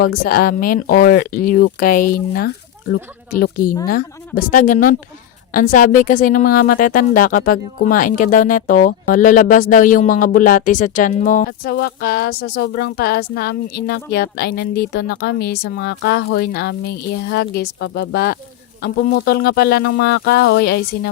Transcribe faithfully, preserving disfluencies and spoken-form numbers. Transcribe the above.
Sa amin or Leucaena, Lukina, basta ganun. Ang sabi kasi ng mga matatanda, kapag kumain ka daw nito, lalabas daw yung mga bulati sa tiyan mo. At sa wakas, sa sobrang taas na aming inakyat ay nandito na kami sa mga kahoy na aming ihagis pababa. Ang pumutol nga pala ng mga kahoy ay sina